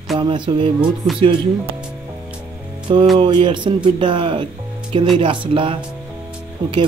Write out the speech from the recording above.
ତ ଆମେ ସବେ ବହୁତ ଖୁସି ଅଛୁ। ତ ଇ ଆଡସେନ୍ସ ପିନ୍ଟା କେନ୍ତା କରି ଆସ୍ଲା, ଆଉ କେବେ।